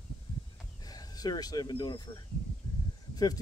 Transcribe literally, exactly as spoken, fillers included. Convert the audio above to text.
Seriously, I've been doing it for fifty.